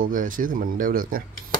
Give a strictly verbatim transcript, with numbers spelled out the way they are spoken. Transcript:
Ok xíu thì mình đeo được nha.